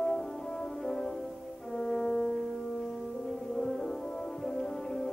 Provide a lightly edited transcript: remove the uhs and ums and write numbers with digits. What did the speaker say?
(no speech)